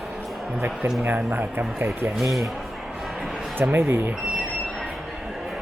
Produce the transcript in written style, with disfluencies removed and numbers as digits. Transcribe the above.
มันจะเป็นงานมหกรรมไก่เกลี่ยหนี้ จะไม่ดี